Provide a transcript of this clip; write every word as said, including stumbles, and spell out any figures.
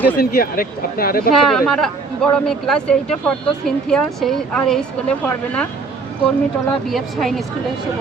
গেছেন কি আরেক আপনার আরেক বাচ্চা পড়ে? হ্যাঁ, আমার বড় মেয়ে ক্লাস এইটে পড়তো সিনথিয়া, সেই আর এই স্কুলে পড়বে না, কুর্মিটোলা বিএএফ শাহীন স্কুলে এসে।